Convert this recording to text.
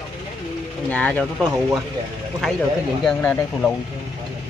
Nhà cho tôi hù à, có thấy được cái gì dân đang thù lù.